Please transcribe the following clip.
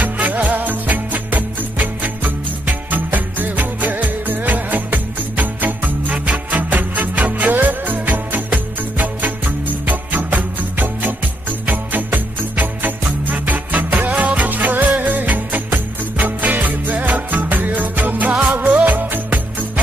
Yeah. You, baby. Yeah. Tell the train, be there till tomorrow.